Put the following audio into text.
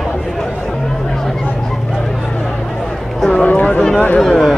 Arriving that, yeah.